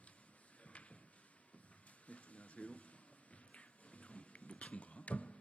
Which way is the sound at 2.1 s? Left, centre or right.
Left.